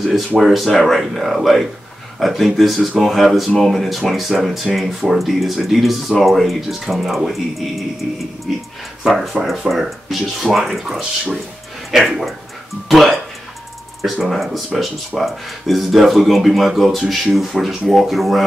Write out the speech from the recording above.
It's where it's at right now. Like, I think this is gonna have its moment in 2017 for Adidas. Adidas is already just coming out with heat, heat, heat, heat, heat, heat, fire, fire, fire. It's just flying across the screen everywhere. But it's gonna have a special spot. This is definitely gonna be my go-to shoe for just walking around.